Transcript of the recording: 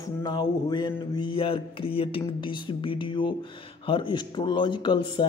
Now when we are creating this video, her astrological sign.